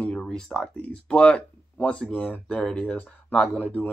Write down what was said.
To restock these. But once again, there it is. I'm not going to do